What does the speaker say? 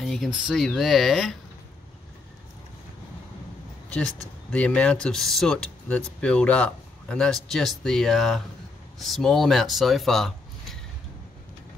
And you can see there just the amount of soot that's built up, and that's just the small amount so far.